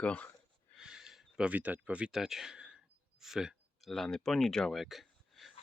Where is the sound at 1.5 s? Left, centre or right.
Right.